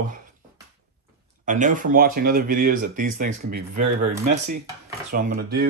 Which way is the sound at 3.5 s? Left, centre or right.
Right.